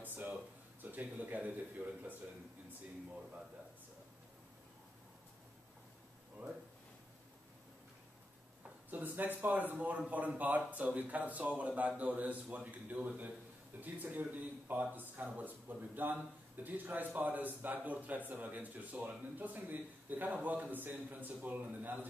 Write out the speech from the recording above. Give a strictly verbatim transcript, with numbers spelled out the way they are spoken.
So, so take a look at it if you're interested in, in seeing more about that. So, all right. So this next part is the more important part. So we kind of saw what a backdoor is, what you can do with it. The Teach Security part is kind of what's, what we've done. The Teach Christ part is backdoor threats that are against your soul. And interestingly, they kind of work in the same principle and the analogy.